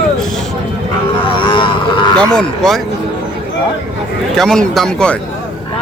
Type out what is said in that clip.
কেমন কয়? কেমন দাম কয়?